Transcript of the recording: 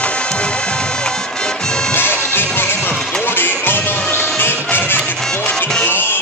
Pass in by number 40, Omar Smith, gonna make it 4th and long.